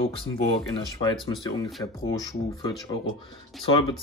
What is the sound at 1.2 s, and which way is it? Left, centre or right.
Speech, centre.